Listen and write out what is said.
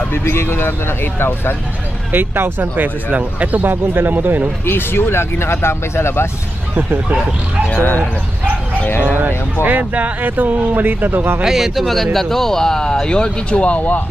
Bibigay ko na lang to ng 8,000. 8,000 pesos lang. Ito bagong dala mo to, eh, no? Issue, lagi nakatambay sa labas. Ayan. Ayan, ayan po. And etong maliit na to, kakaiba. Ay, ito maganda to. Yorkie Chihuahua.